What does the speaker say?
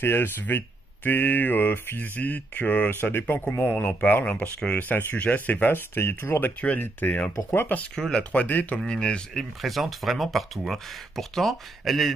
TSVT, physique, ça dépend comment on en parle, hein, parce que c'est un sujet assez vaste et il est toujours d'actualité, hein. Pourquoi? Parce que la 3D est omniprésente vraiment partout, hein. Pourtant, elle